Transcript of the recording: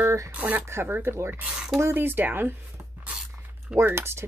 Or not cover, good lord, glue these down. Words.